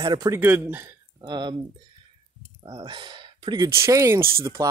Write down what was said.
Had a pretty good change to the plow.